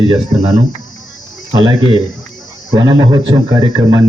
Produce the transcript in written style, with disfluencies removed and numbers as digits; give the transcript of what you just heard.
చేస్తున్నాను. అలాగే వన మహోత్సవం కార్యక్రమాన్ని.